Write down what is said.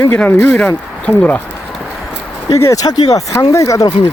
연결하는 유일한 통로라 이게 찾기가 상당히 까다롭습니다.